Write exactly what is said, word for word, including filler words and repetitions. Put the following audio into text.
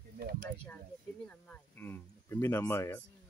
Bajardin pembeni na mai. Mm, pembeni na mai.